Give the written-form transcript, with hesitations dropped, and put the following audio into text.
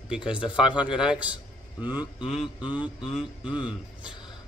Because the 500X,